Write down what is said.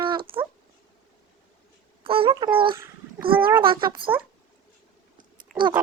আর কি। যাই হোক, আমি ভেঙেও দেখাচ্ছি ভেতর।